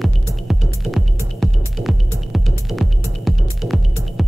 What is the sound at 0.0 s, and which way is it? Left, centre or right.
Music, centre.